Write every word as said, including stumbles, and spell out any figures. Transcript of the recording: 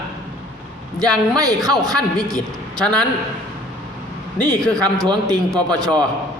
ยังไม่เข้าขั้นวิกฤต ฉะนั้น นี่คือคำท้วงติงปปช.